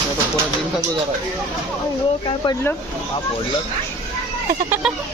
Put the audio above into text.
तो पूरा दिन का गुजारा है. हो, काय पडलं? हा, पडलं.